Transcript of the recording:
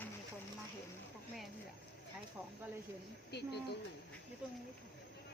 มีคนมาเห็นพวกแม่นี่แหละขายของก็เลยเห็น ติดอยู่ตรงไหนคะ อยู่ตรงนี้ค่ะ